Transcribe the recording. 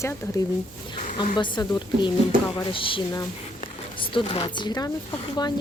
Гривень. Амбасадор преміум кава розчинна 120 грамів пакування.